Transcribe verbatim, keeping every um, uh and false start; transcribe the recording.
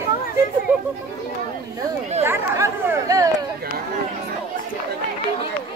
Gula.